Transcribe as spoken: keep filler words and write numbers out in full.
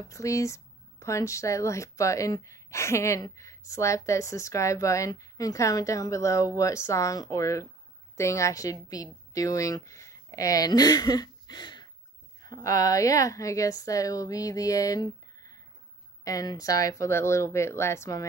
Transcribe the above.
Please punch that like button and slap that subscribe button and comment down below what song or thing I should be doing. And uh, yeah, I guess that will be the end. And sorry for that little bit last moment.